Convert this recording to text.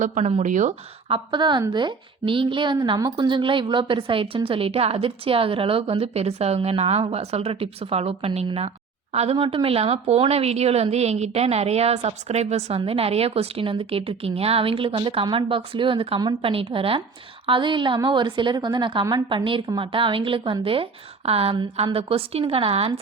பண்ண முடியும். அப்போ தான் வந்து நீங்களே வந்து நம்ம குஞ்சுங்களாம் இவ்வளோ பெருசாயிடுச்சுன்னு சொல்லிட்டு அதிர்ச்சி ஆகுற அளவுக்கு வந்து பெருசாகுங்க, நான் சொல்கிற டிப்ஸை ஃபாலோ பண்ணிங்கன்னா. அது மட்டும் இல்லாமல் போன வீடியோவில் வந்து என்கிட்ட நிறையா சப்ஸ்கிரைபர்ஸ் வந்து நிறையா கொஸ்டின் வந்து கேட்டிருக்கீங்க. அவங்களுக்கு வந்து கமெண்ட் பாக்ஸ்லேயும் வந்து கமெண்ட் பண்ணிட்டு வரேன். அதுவும் இல்லாமல் ஒரு சிலருக்கு வந்து நான் கமெண்ட் பண்ணியிருக்க மாட்டேன். அவங்களுக்கு வந்து அந்த கொஸ்டினுக்கான ஆன்சர்.